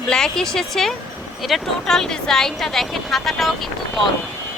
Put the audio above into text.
Black এসেছে। এটা total ডিজাইনটা দেখেন, হাতাটাও কিন্তু বড়।